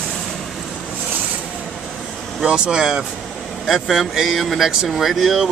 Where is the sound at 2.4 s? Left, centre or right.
Right.